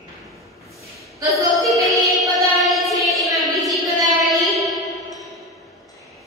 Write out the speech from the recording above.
તો સૌથી પહેલી એક પદાવલી છે, એમાં બીજી પદાવલી.